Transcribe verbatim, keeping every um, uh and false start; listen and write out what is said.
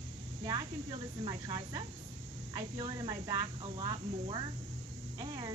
Now I can feel this in my triceps. I feel it in my back a lot more, and